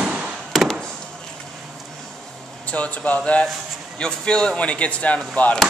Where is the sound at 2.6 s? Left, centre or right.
Left.